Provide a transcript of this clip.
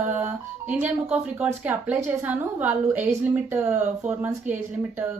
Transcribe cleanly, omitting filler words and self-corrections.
Indian book of రికార్డ్స్కి apply చేశాను. వాళ్ళు age limit 4 మంత్స్కి ఏజ్ లిమిట్.